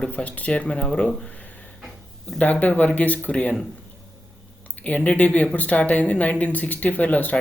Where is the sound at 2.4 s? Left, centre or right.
Left.